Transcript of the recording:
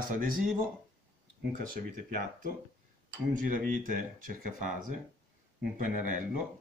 Adesivo, un cacciavite piatto, un giravite cercafase, un pennarello.